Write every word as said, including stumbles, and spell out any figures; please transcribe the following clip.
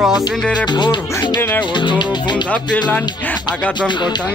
Asi ndiri bhuru, ndine uturu, bvunza Pilani akatongotanga.